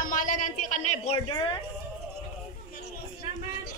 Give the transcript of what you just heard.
Mala nanti kanay border.